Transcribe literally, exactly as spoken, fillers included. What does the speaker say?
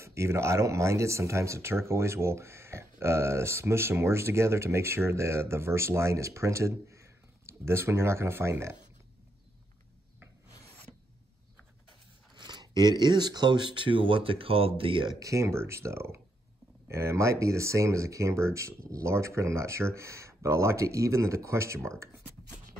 Even though I don't mind it, sometimes the turquoise will uh, smush some words together to make sure the, the verse line is printed. This one, you're not gonna find that. It is close to what they called the uh, Cambridge, though. And it might be the same as a Cambridge large print, I'm not sure. But I liked it even the question mark.